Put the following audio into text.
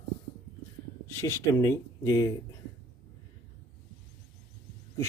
System নেই যে।